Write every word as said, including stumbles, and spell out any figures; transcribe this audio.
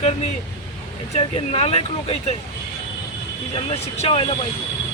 कुलकर्णी यांच्यासारखे नालायक लोक इथं आहे की ज्यांना शिक्षा व्हायला पाहिजे.